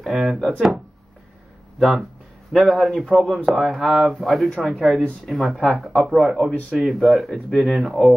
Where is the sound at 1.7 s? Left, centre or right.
Centre.